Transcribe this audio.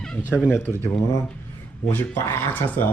캐비넷도 이렇게 보면은 옷이 꽉 찼어요.